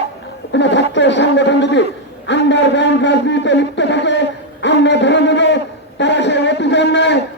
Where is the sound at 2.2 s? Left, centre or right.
Left.